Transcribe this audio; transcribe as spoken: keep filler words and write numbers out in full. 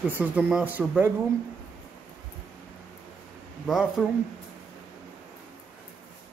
This is the master bedroom, bathroom.